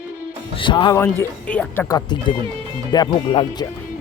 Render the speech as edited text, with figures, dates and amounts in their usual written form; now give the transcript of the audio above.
সাহাগঞ্জে এই একটা কার্তিক দেখুন, ব্যাপক লাগছে।